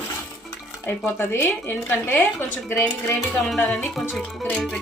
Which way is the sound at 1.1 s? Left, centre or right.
Left.